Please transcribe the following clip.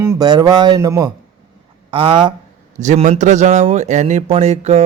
ભૈરવાય નમઃ. આ જે મંત્ર જણાવ્યો એની પણ એક.